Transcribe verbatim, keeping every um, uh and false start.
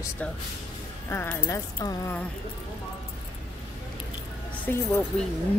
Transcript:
Stuff. All right, let's um see what we